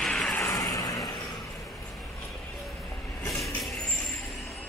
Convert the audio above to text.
(no speech)